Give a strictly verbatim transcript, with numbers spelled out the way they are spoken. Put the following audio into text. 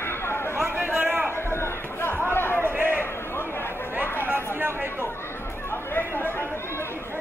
Մանվել արա։ Չէ, չէ, դիմացինավ հետո։